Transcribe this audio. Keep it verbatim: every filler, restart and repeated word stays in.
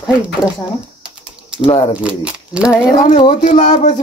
खै ब्रस लगाएर फेरि। ल हेर। अनि हो, त्यो लगाएपछि।